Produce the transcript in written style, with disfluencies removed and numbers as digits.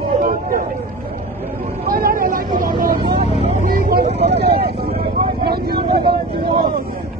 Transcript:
Whether they like it or not, we must protect. Nigeria belongs to us.